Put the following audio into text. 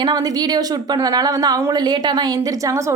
ஏன்னா வந்து video shoot பண்ணுறதுனால வந்து அவங்களும் லேட்டாக தான் எந்திரிச்சாங்க. ஸோ